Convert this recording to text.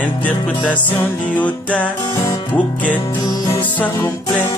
Interprétation Liota, pour que tout soit complet.